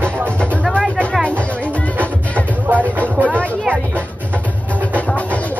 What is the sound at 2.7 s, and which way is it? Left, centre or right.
Music, right.